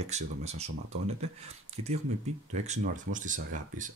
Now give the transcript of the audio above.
6 εδώ μέσα ενσωματώνεται. Και τι έχουμε πει, το 6 είναι ο αριθμός της αγάπης.